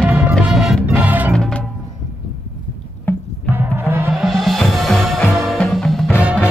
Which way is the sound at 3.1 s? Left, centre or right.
Left.